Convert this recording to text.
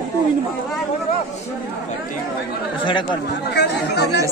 ପଛଆଡ଼େ କର।